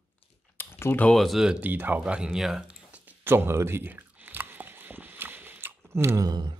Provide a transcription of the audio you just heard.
猪头尔斯的猪头佮耳仔综合体。